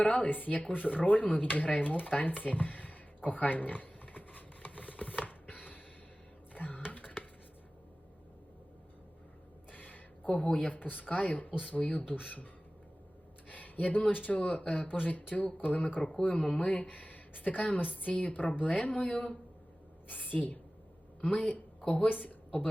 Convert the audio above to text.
Розбирались, яку ж роль ми відіграємо в танці кохання. Так. Кого я впускаю у свою душу? Я думаю, що по життю, коли ми крокуємо, ми стикаємося з цією проблемою всі. Ми когось обираємо.